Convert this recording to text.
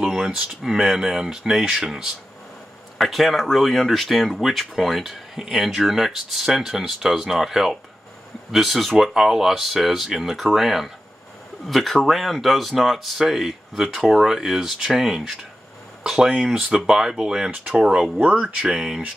Influenced men and nations. I cannot really understand which point, and your next sentence does not help. This is what Allah says in the Quran. The Quran does not say the Torah is changed. Claims the Bible and Torah were changed.